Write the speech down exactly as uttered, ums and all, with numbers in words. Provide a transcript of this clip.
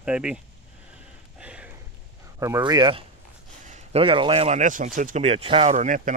Maybe. Or Maria. Then we got a lamb on this one, so it's gonna be a child or an infant.